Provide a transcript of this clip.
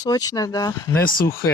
Сочне, да. Не сухе.